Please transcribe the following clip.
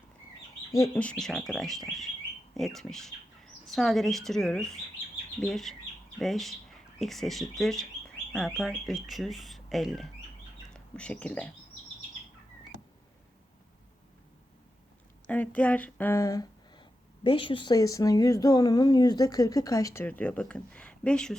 70'miş arkadaşlar. 70. Sadeleştiriyoruz. 1, 5, x eşittir. Ne yapar? 350. Bu şekilde. Evet, diğer 500 sayısının %10'unun %40'ı kaçtır diyor. Bakın 500